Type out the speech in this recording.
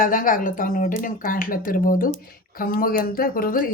ಆದಂಗೆ ಆಗ್ಲತ್ತಾವ ನೋಡ್ರಿ, ನಿಮ್ಗೆ ಕಾಣಿಸ್ಲತ್ತಿರ್ಬೋದು. ಕಮ್ಮಗೆ ಅಂತ ಹುರಿದ್ರೆ.